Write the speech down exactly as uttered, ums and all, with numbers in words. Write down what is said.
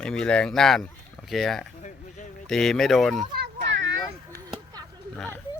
ไม่มีแรงน่าน โอเคฮะ ตีไม่โดน นะ